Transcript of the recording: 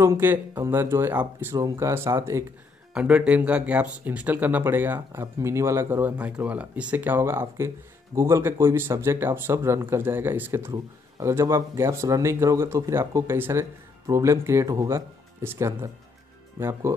रोम के अंदर जो है आप इस रोम का साथ एक एंड्रॉयड 10 का गैप्स इंस्टॉल करना पड़ेगा। आप मिनी वाला करो या माइक्रो वाला, इससे क्या होगा आपके गूगल का कोई भी सब्जेक्ट आप सब रन कर जाएगा इसके थ्रू। अगर जब आप गैप्स रन नहीं करोगे तो फिर आपको कई सारे प्रॉब्लम क्रिएट होगा इसके अंदर। मैं आपको